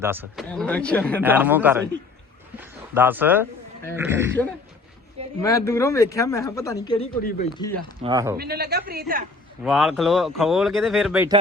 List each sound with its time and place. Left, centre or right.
0.0 s speech: centre
5.4 s speech: centre
8.0 s speech: centre
8.4 s a man's voice: right
9.6 s speech: centre